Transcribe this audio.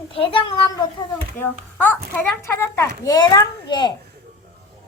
대장을 한번 찾아볼게요. 대장 찾았다. 얘랑 얘.